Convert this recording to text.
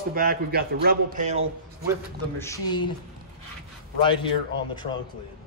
The back, we've got the Rebel panel with the machine right here on the trunk lid.